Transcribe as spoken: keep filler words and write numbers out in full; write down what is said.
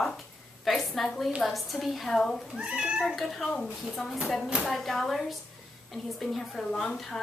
Very snuggly, loves to be held. He's looking for a good home. He's only seventy-five dollars and he's been here for a long time.